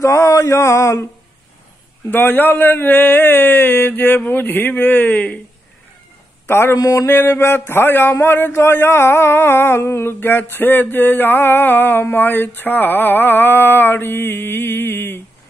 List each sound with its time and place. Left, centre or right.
0.0 s mantra: left
2.0 s speech: left
6.4 s speech: left
6.8 s mantra: left
7.2 s a man's voice: left